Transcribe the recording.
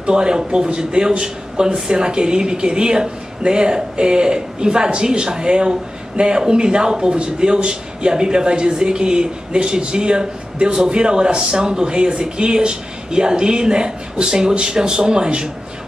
Vitória ao povo de Deus quando Senaqueribe queria, né, invadir Israel, né, humilhar o povo de Deus. E a Bíblia vai dizer que neste dia Deus ouviu a oração do rei Ezequias e ali, né, o Senhor dispensou um anjo.